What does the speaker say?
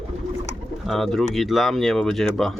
A drugi dla mnie, bo będzie chyba